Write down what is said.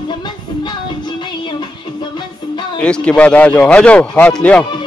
इसके बाद आ जाओ, आ जाओ, हाथ ले आओ।